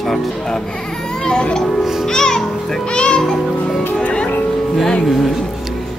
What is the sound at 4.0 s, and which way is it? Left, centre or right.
Speech, left.